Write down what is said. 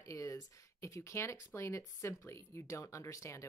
Is if you can't explain it simply, you don't understand it.